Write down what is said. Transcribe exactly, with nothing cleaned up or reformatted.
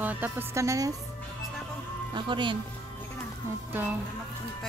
Oh, tapos ka na, Nes? Tapos na ako. Ako rin. Halika na. Ito. Para makapunta.